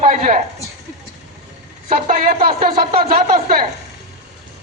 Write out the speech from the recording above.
पाहिजे. सत्ता येत असते, सत्ता जात असते.